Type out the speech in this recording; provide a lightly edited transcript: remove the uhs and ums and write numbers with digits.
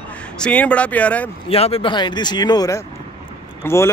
Scene बड़ा प्यारा है, यहाँ पे behind the scene हो रहा है वो।